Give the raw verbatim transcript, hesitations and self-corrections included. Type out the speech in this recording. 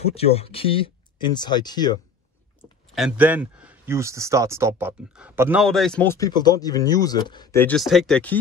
Put your key inside here and then use the start stop button. But nowadays most people don't even use it. They just take their key.